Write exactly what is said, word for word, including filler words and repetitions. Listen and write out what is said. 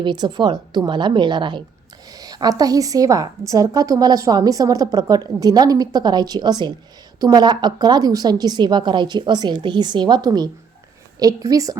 सेवेचं फळ तुम्हाला मिळणार आहे. आता ही सेवा जर का तुम्हाला स्वामी समर्थ प्रकट दिनानिमित्त करायची असेल, तुम्हाला अकरा दिवसांची सेवा करायची असेल, तर ही सेवा तुम्ही एकवीस.